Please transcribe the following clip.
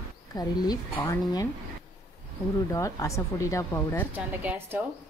Curry leaf, onion, urad dal, asafoetida powder. On the gas stove.